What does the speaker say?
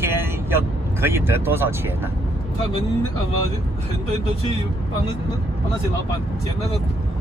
天要可以得多少钱呢？他们很多人都去帮那些老板捡那个。